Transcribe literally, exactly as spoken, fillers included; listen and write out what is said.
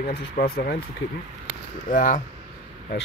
Den ganzen Spaß da reinzukippen. Ja. Ja.